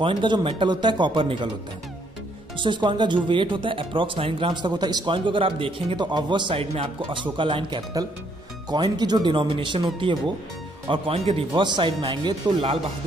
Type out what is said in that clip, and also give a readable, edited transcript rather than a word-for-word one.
Coin का जो metal होता है कॉपर निकल होता है। दोस्तों इस कॉइन का जो वेट होता है अप्रॉक्स 9 ग्राम्स तक होता है। इस कॉइन को अगर आप देखेंगे तो ऑब्वर्स साइड में आपको अशोका lion capital, coin की जो डिनोमिनेशन होती है वो, और कॉइन के रिवर्स साइड में आएंगे तो लाल बहादुर।